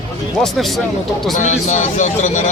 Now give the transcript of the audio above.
Власне, все. Ну, тобто з міліцією. Завтра на.